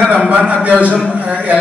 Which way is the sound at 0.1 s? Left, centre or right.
Right.